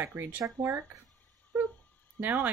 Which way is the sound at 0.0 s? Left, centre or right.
Right.